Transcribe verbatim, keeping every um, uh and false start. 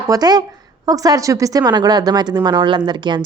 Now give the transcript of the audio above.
కాకపోతే ఒకసారి చూపిస్తే మనకు కూడా అర్థమవుతుంది మన వాళ్ళందరికీ అని.